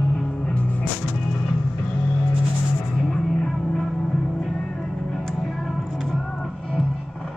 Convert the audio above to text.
(no speech)